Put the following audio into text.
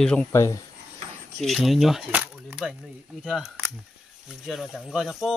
Zoo pais tsis nyuaj nyuaj.